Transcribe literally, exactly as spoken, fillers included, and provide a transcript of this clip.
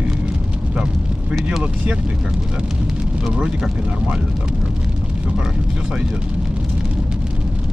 там в пределах секты, как бы, да, то вроде как и нормально там, как бы, там все хорошо, все сойдет.